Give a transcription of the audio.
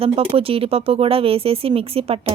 పప్పు, జీడిపప్పు కూడా వేసేసి మిక్సీ పట్టండి.